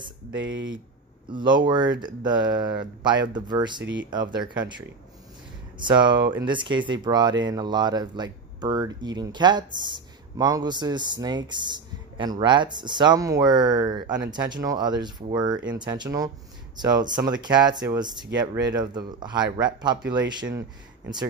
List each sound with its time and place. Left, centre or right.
0.3 s speech: right
1.3 s speech: centre
3.8 s speech: right
4.1 s speech: centre